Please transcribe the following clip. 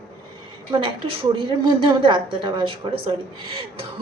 মানে একটা শরীরের মধ্যে আমাদের আত্মাটা বাস করে, সরি। তো।